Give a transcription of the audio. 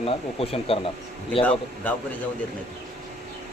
उपोषण करणार. ते याबाबत गावकरी जाऊ देत नाहीत.